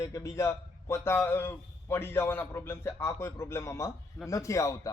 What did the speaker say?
કે બીજા પત્તા પડી જવાના પ્રોબ્લેમ છે, આ કોઈ પ્રોબ્લેમ આમાં નથી આવતા.